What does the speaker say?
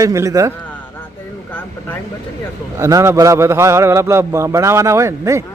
મિલી તો. હા, રાતે એનું કામ ટાઈમ બચે ને યાર થોડો. ના ના, બરાબર. તો હા, પેલા બનાવવાના હોય ને નહીં.